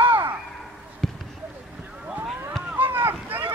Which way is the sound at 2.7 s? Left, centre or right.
Right.